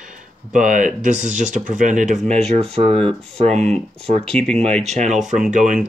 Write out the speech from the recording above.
But this is just a preventative measure for keeping my channel from going